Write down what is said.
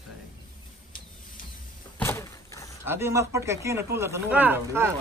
ادې مخ پټ که، کښېنه، ټول درته نور هم راوړي.